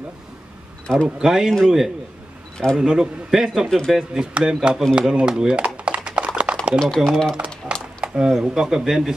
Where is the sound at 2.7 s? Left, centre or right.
Right.